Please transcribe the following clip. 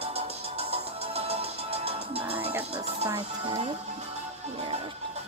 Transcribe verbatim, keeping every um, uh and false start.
My double side tape here.